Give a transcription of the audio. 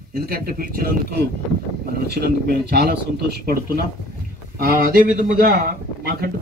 ఎందుకంటే పిలిచినందుకు మరి వచ్చినందుకు మేము చాలా సంతోషపడుతున్నాం. అదే విధముగా మాకంటూ.